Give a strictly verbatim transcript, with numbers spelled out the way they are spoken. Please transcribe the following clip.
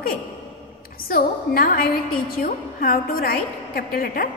Okay. So now I will teach you how to write capital letter.